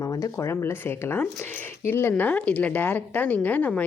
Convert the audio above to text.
வந்து குழம்புல சேர்க்கலாம். இல்லைன்னா இதில் டேரெக்டாக நீங்கள் நம்ம